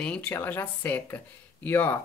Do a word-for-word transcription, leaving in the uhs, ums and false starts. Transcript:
Ela já seca. E ó,